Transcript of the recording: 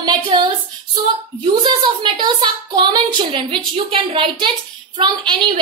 Metals. So uses of metals are common, children, which you can write it from anywhere.